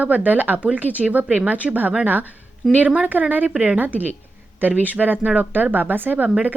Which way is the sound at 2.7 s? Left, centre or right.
Right.